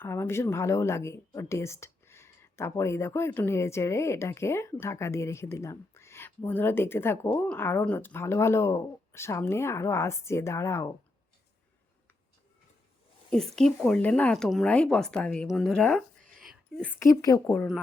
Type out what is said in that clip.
আর আমার ভীষণ ভালোও লাগে ওর টেস্ট। তারপর এই দেখো একটু নেড়ে চেড়ে এটাকে ঢাকা দিয়ে রেখে দিলাম। বন্ধুরা দেখতে থাকো, আরও ভালো ভালো সামনে আরও আসছে, দাঁড়াও। স্কিপ করলে না তোমরাই পস্তাবে বন্ধুরা, স্কিপ কেউ করো না।